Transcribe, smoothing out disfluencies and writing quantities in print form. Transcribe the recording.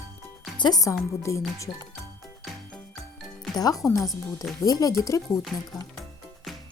Це сам будиночок. Дах у нас буде в вигляді трикутника.